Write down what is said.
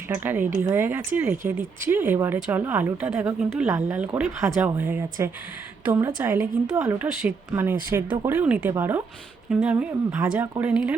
মশলাটা রেডি হয়ে গেছে, রেখে দিচ্ছি। এবারে চলো আলুটা দেখো কিন্তু লাল লাল করে ভাজা হয়ে গেছে। তোমরা চাইলে কিন্তু আলুটা সেদ্ধ করেও নিতে পারো, কিন্তু আমি ভাজা করে নিলে।